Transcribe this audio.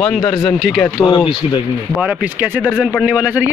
1 दर्जन, ठीक है। तो 12 पीस की पैकिंग है। 12 पीस कैसे दर्जन पड़ने वाला है सर ये?